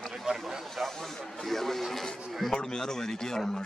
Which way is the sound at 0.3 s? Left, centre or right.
Right.